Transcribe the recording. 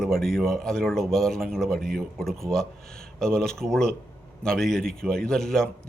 പണിയുക, അതിനുള്ള ഉപകരണങ്ങൾ പണിയുക കൊടുക്കുക, അതുപോലെ സ്കൂള് നവീകരിക്കുക, ഇതെല്ലാം.